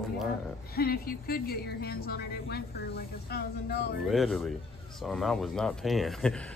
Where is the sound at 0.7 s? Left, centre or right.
Left.